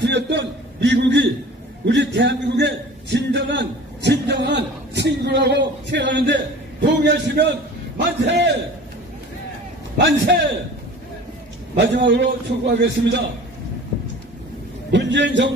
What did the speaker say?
였던 미국이 우리 대한민국의 진정한 친구라고 생각하는데 동의하시면 만세! 만세! 마지막으로 촉구하겠습니다. 문재인 정부.